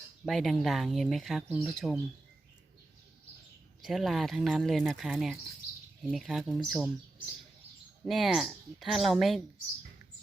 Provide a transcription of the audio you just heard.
ใบด่างๆเห็นไหมคะคุณผู้ชม เชื้อราทั้งนั้นเลยนะคะเนี่ย เห็นไหมคะคุณผู้ชม เนี่ยถ้าเราไม่